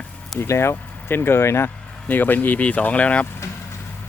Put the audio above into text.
อีกแล้ว เช่นเคยนะ นี่ก็เป็น EP 2แล้วนะครับ